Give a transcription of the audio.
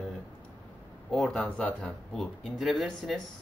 Oradan zaten bulup indirebilirsiniz.